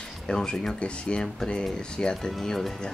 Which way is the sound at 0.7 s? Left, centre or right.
Left.